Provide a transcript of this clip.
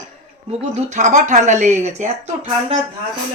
বুকু দুধ আবার ঠান্ডা লেগে গেছে, এত ঠান্ডা ধাত হলে।